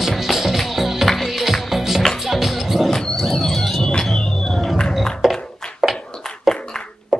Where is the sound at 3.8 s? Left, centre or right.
Centre.